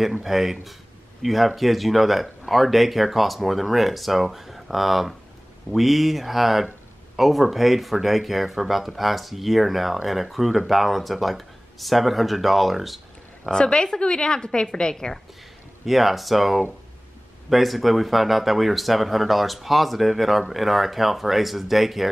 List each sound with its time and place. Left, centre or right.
0.0 s speech: centre
13.5 s a woman's voice: left
15.8 s speech: centre